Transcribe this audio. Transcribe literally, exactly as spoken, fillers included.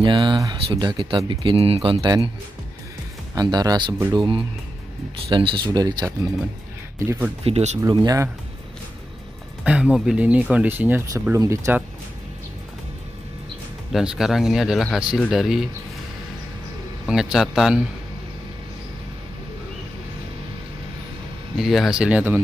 Sudah kita bikin konten antara sebelum dan sesudah dicat teman-teman. Jadi video sebelumnya mobil ini kondisinya sebelum dicat, dan sekarang ini adalah hasil dari pengecatan. Ini dia hasilnya teman-teman.